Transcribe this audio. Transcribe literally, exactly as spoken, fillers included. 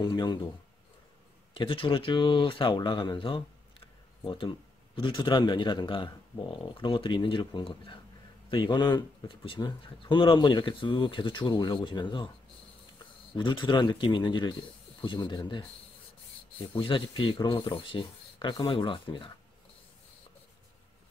공명도, Z축으로 쭉 쌓아 올라가면서 뭐 좀 우둘투둘한 면이라든가 뭐 그런 것들이 있는지를 보는 겁니다. 그래서 이거는 이렇게 보시면 손으로 한번 이렇게 쭉 Z축으로 올려보시면서 우둘투둘한 느낌이 있는지를 이제 보시면 되는데, 예, 보시다시피 그런 것들 없이 깔끔하게 올라갔습니다.